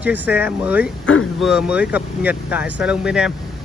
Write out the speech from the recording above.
Chiếc xe mới vừa mới cập nhật tại salon bên em.